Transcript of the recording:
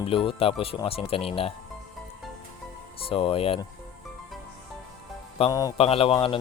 Blue, tapos yung asin kanina. So, ayan. Pangalawang ano.